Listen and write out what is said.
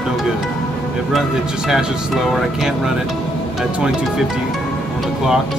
No good. It just hashes slower. I can't run it at 2250 on the clock.